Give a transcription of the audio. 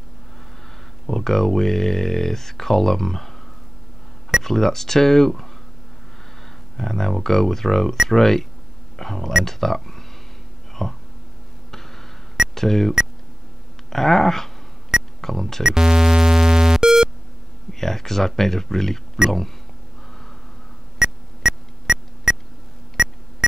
We'll go with column, hopefully that's 2, and then we'll go with row 3, and we'll enter that. Oh, 2, column 2. Yeah, because I've made a really long.